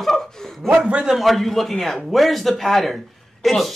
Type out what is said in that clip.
What rhythm are you looking at? Where's the pattern? It's